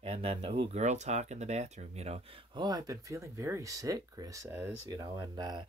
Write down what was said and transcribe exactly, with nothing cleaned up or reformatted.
And then, oh, girl talk in the bathroom, you know. Oh, I've been feeling very sick, Chris says, you know, and, uh,